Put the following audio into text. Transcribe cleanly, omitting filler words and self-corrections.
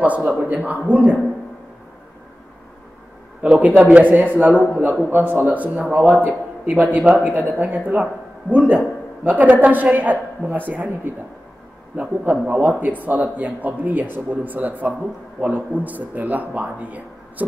Salat berjamaah guna. Kalau kita biasanya selalu melakukan salat sunnah rawatib, tiba-tiba kita datangnya telat, gundah. Maka datang syariat mengasihani kita. Lakukan rawatib salat yang qabliyah sebelum salat fardu walaupun setelah ba'diyah.